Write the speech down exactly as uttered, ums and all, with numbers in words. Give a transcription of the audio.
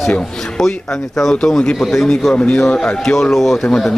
Hoy han estado todo un equipo técnico, han venido arqueólogos, tengo entendido.